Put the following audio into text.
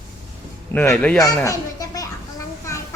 เหนื่อยหรือยังเนี่ย แต่หนูจะไปออกกำลังกาย